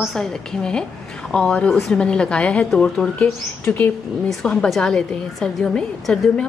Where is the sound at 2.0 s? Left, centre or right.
Centre.